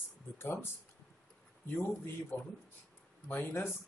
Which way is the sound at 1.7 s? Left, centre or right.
Left.